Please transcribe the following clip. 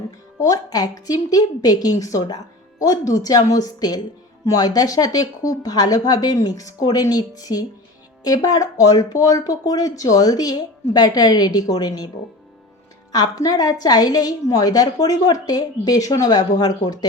ও 1 চিমটি baking soda ও 2 চামচ তেল। ময়দার সাথে খুব ভালোভাবে মিক্স করে নিচ্ছি। এবার অল্প অল্প করে জল দিয়ে ব্যাটার রেডি করে নেব। আপনারা চাইলেই ময়দার পরিবর্তে বেসনও ব্যবহার করতে।